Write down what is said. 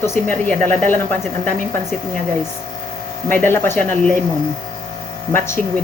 Ito si Maria, dala-dala ng pansit. Ang daming pansit niya, guys. May dala pa siya na lemon. Matching with